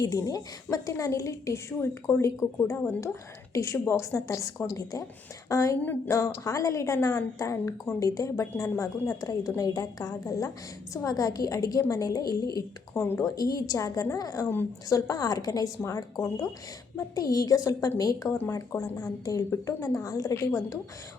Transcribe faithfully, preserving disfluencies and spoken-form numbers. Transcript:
ಇದ್ದೀನಿ. ಮತ್ತು ನಾನಿಲ್ಲಿ ಟಿಶ್ಯೂ ಇಟ್ಕೊಳ್ಳಿಕ್ಕೂ ಕೂಡ ಒಂದು ಟಿಶ್ಯೂ ಬಾಕ್ಸ್ನ ತರಿಸ್ಕೊಂಡಿದ್ದೆ. ಇನ್ನು ಹಾಲಲ್ಲಿ ಇಡೋಣ ಅಂತ ಅಂದ್ಕೊಂಡಿದ್ದೆ, ಬಟ್ ನನ್ನ ಮಗುನ ಹತ್ರ ಇದನ್ನು ಇಡೋಕ್ಕಾಗಲ್ಲ. ಸೊ ಹಾಗಾಗಿ ಅಡುಗೆ ಮನೇಲೇ ಇಲ್ಲಿ ಇಟ್ಕೊಂಡು ಈ ಜಾಗನ ಸ್ವಲ್ಪ ಆರ್ಗನೈಸ್ ಮಾಡಿಕೊಂಡು ಮತ್ತು ಈಗ ಸ್ವಲ್ಪ ಮೇಕ್ ಓವರ್ ಮಾಡ್ಕೊಳ್ಳೋಣ ಅಂತ ಹೇಳ್ಬಿಟ್ಟು ನಾನು ಆಲ್ರೆಡಿ ಒಂದು.